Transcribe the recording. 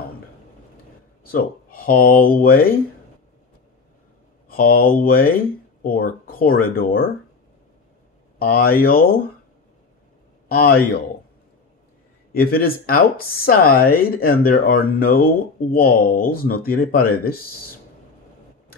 So, hallway, hallway or corridor, aisle, aisle. If it is outside and there are no walls, no tiene paredes,